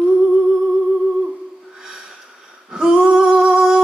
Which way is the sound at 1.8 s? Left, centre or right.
Centre.